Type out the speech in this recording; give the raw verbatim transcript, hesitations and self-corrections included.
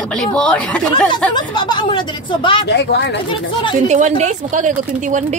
Balibon. Sulod na, sulod sa baba mo na diretso ba? Di ay kuan. Diretso na. twenty-one days, mukha ko twenty-one days.